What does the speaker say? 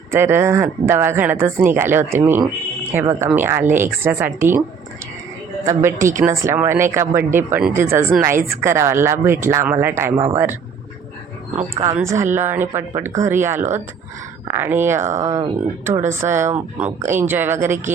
तर दवाखान्यातच निघाले होते मी. हे बघा, मी आले एक्स्ट्रासाठी. तब्येत ठीक नसल्यामुळे नाही का बड्डे पण तिचाच नाहीच करायला भेटला आम्हाला टायमावर. मग काम झालं आणि पटपट घरी आलोत आणि थोडंसं एन्जॉय वगैरे केलं.